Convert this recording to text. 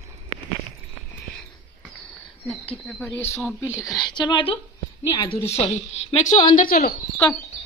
Napkin paper ये सौंप भी लेकर आए। चलो आदू, नहीं आदू सॉरी मैक्सो, अंदर चलो, कम।